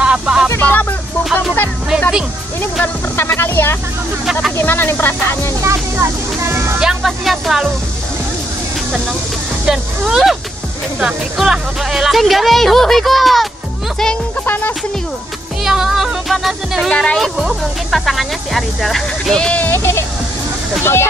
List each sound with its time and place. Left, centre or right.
0.0 s music: centre
0.6 s speech: left
2.8 s speech: left
4.3 s speech: centre
4.6 s speech: left
5.6 s speech: right
6.8 s speech: centre
9.7 s speech: centre
14.4 s speech: left
15.6 s speech: centre
16.9 s speech: centre
17.2 s speech: centre
19.6 s speech: left